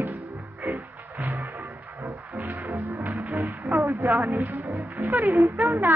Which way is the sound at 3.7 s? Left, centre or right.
Right.